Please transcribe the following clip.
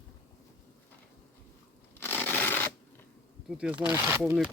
Тут я знаю, що повний.